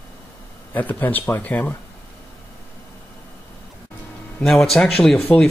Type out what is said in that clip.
At the PenSpy camera. Now it's actually a fully